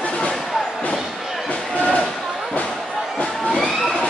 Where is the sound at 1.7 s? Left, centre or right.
Left.